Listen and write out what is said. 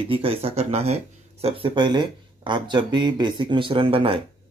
विधि कैसा करना है, सबसे पहले आप जब भी बेसिक मिश्रण बनाए।